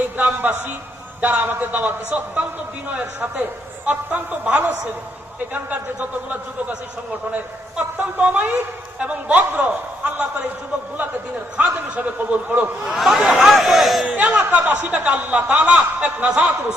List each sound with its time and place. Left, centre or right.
0.2 s a man's voice: right
2.0 s speech: right
11.5 s speech: right
12.9 s speech: centre
14.1 s speech: right